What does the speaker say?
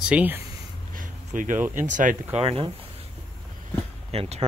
See, if we go inside the car now and turn.